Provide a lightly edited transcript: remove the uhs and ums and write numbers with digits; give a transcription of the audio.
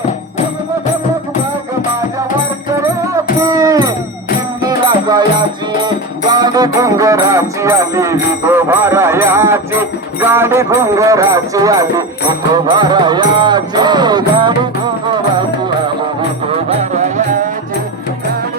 माझ्या वारकऱ्याची दिंडीला जायाची, गाडी घुंगराची आली विठोबारायाची, गाडी घुंगराची आली विठोबारायाची, गाडी घुंगराची आली विठोबारायाची.